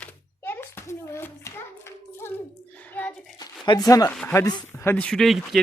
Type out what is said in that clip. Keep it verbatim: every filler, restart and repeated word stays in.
Yarış turnuvamızda son birazcık. Hadi sana hadi hadi şuraya git gel.